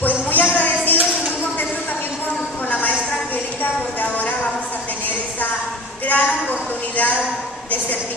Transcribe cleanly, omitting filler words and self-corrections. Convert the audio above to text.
Pues muy agradecidos y muy contentos también con la maestra Angélica, porque ahora vamos a tener esa gran oportunidad de certificar.